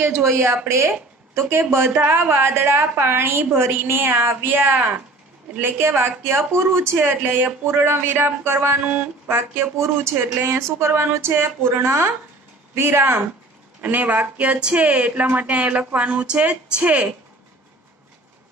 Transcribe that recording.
જોઈએ આપણે તો કે બધા વાદળા પાણી ભરીને આવ્યા, એટલે કે વાક્ય પૂરું છે એટલે અહીંયા પૂર્ણ વિરામ કરવાનું. વાક્ય પૂરું છે એટલે અહીંયા શું કરવાનું છે? પૂર્ણ વિરામ. અને વાક્ય છે એટલા માટે અહીંયા લખવાનું છે છે.